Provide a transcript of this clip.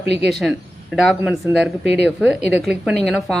Application documents இந்த இருக்குது PDF. இதை கிளிக் பண்ணிங்கன்னா ஃபார்ம்.